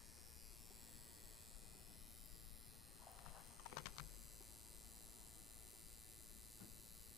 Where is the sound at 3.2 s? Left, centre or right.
Left.